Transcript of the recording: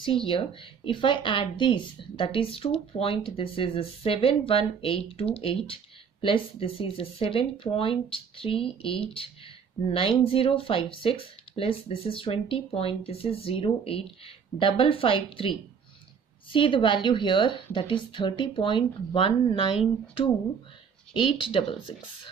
See here, if I add these, that is 2 point, this is a 71828 plus this is a 7.389056 plus this is 20 point, this is 08553. See the value here, that is 30.192866.